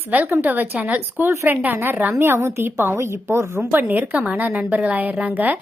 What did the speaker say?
Welcome to our channel. School ஃப்ரெண்டான ரம்யாவும் தீபாவும் இப்போ ரொம்ப நெருக்கமான நண்பர்களாயிடுறாங்க.